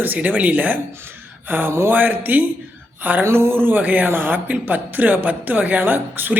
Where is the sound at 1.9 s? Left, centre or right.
Right.